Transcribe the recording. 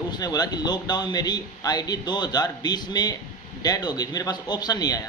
उसने बोला कि लॉकडाउन मेरी आईडी 2020 में डेड हो गई थी, मेरे पास ऑप्शन नहीं आया।